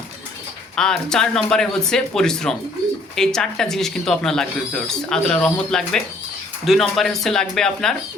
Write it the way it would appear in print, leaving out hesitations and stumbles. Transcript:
আর 4 নম্বরে হচ্ছে পরিশ্রম। এই চারটা জিনিস কিন্তু আপনার লাগবে ভিউয়ার্স। আল্লাহ রহমত লাগবে, 2 নম্বরে হচ্ছে লাগবে আপনার।